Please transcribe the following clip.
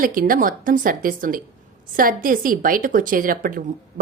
కింద మొత్తం సర్దేస్తుంది. సర్దేసి బయటకు వచ్చేటప్పుడు.